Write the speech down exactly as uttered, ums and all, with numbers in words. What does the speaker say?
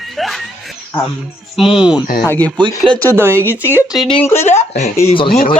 Moon আগে পরীক্ষা চোদ্দ হয়ে গেছি ট্রেনিং করে এই চল। বুক।